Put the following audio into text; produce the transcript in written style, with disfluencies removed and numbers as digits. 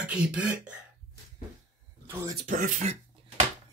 Keep it. Toilet's perfect.